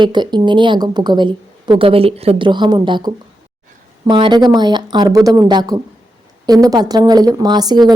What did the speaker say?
ഇങ്ങനെയാകും പുകവലി. പുകവലി ഹൃദ്രോഗമുണ്ടാക്കും, മാരകമായ അർബുദമുണ്ടാക്കും എന്ന് പത്രങ്ങളിലും മാസികകളിലും.